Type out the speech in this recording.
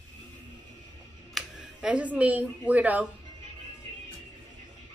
That's just me, weirdo.